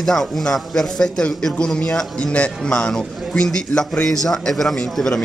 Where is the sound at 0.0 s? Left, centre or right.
Centre.